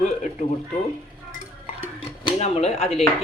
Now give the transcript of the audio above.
ഇട്ട് കൊടുത്തു. ഇനി നമ്മൾ അതിലേക്ക്